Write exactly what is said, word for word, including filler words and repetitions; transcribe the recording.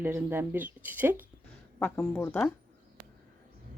Bir çiçek. Bakın burada.